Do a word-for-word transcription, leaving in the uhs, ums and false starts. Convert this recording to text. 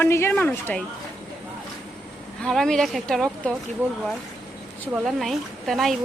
নিজের মানুষটাই হারামির এক একটা রক্ত, কি বলবো আর কিছু বলার নাই, তা নাই।